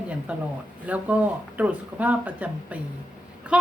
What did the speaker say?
อย่างตลอด แล้วก็ตรวจสุขภาพประจำปี ข้อ